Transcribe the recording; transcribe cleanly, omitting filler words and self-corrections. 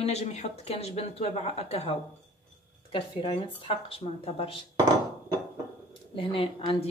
ينجم يحط كان جبن توابع اكاهو تكفي، راهي ما تستحقش معناتها برشا. لهنا عندي.